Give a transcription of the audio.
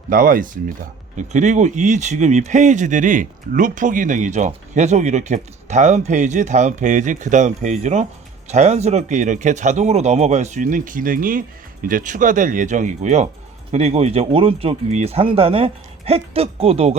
나와 있습니다. 그리고 이 지금 이 페이지들이 루프 기능이죠. 계속 이렇게 다음 페이지, 다음 페이지, 그 다음 페이지로 자연스럽게 이렇게 자동으로 넘어갈 수 있는 기능이 이제 추가될 예정이고요. 그리고 이제 오른쪽 위 상단에 획득 고도가